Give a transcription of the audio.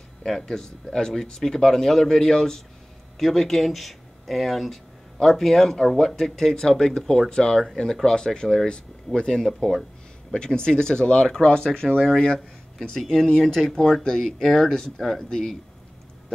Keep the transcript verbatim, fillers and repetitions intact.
Because as we speak about in the other videos, cubic inch and R P M are what dictates how big the ports are and the cross-sectional areas within the port. But you can see this has a lot of cross-sectional area. You can see in the intake port, the air does, uh, the, the